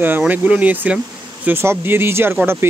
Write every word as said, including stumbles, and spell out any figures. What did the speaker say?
অনেকগুলো নিয়ে এসেছিলাম, তো সব দিয়ে দিয়েছি, আর কটা।